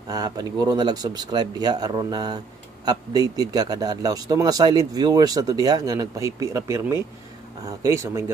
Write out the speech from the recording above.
Paniguro na lang subscribe diha aron na updated ka kada adlaw. So mga silent viewers na to diha nga nagpahipi ra pirmi. Okay, so may.